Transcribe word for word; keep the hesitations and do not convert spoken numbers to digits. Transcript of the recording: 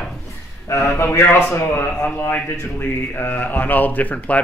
Uh, but we are also uh, online digitally uh, on all different platforms.